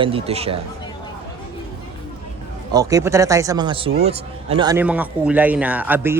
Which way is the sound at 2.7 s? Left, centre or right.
Centre.